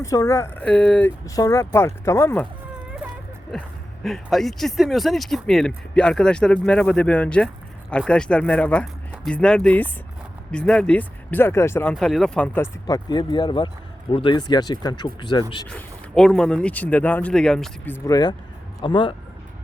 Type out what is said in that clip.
Sonra park, tamam mı? Ha, hiç istemiyorsan hiç gitmeyelim. Bir arkadaşlara bir merhaba de be önce. Arkadaşlar merhaba. Biz neredeyiz? Biz neredeyiz? Biz arkadaşlar Antalya'da Fantastic Park diye bir yer var. Buradayız. Gerçekten çok güzelmiş. Ormanın içinde, daha önce de gelmiştik biz buraya. Ama